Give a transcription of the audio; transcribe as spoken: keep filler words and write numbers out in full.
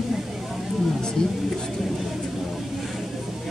You see?